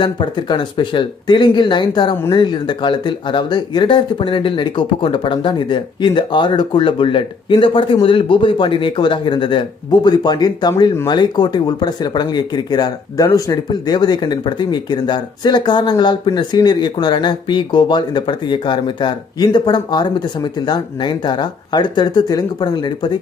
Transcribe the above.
தான் படத்திற்கான ஸ்பெஷல். தெலுங்கில் நயன்தாரா முன்னணியில் இருந்த காலத்தில், அதாவது 2012 நடிக்க ஒப்புக்கொண்ட படம் தான் இது, இந்த ஆறடுக்குள்ள புல்லட். இந்த படத்தை முதலில் பூபதி பாண்டியன் இயக்குவதாக இருந்தது. பூபதி பாண்டியன் தமிழில் மலைக்கோட்டை உள்பட சில படங்கள் இயக்கியிருக்கிறார். தனுஷ் நடிப்பில் தேவதை கண்டன் படத்தையும் இயக்கியிருந்தார். சில காரணங்களால் பின்னர் சீனியர் இயக்குநரான பி கோபால் இந்த படத்தை இயக்க ஆரம்பித்தார். இந்த படம் ஆரம்பித்த சமயத்தில் தான் நயன்தாரா அடுத்தடுத்து தெலுங்கு படங்கள் நடிப்பதை